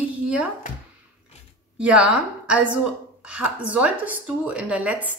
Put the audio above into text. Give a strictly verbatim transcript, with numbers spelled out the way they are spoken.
Hier. Ja, also solltest du in der letzten